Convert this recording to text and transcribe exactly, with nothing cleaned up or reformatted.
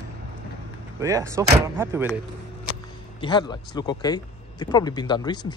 But yeah, so far I'm happy with it. The headlights look okay. They've probably been done recently.